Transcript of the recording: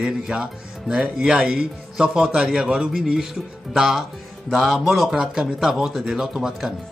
Dele já, né? E aí só faltaria agora o ministro dar monocraticamente a volta dele automaticamente.